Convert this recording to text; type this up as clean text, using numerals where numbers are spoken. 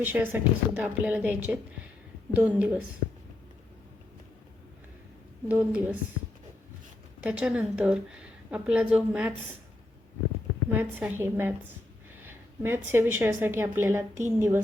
विषयासाठी सुद्धा आपल्याला द्यायचे आहेत 2 दिवस, 2 दिवस. त्याच्यानंतर आपला जो मॅथ्स आहे, मॅथ्स या विषयासाठी आपल्याला 3 दिवस.